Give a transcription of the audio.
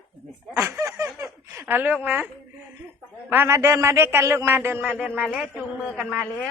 มาลูกมา มา มาเดินมาด้วยกันลูกมา เดินมา เดินมาเร็ว จูงมือกันมาเร็